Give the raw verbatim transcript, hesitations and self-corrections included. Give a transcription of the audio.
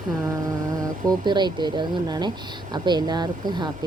Copyright വരും, അതുകൊണ്ടാണ്. അപ്പോൾ എല്ലാവർക്കും ഹാപ്പി.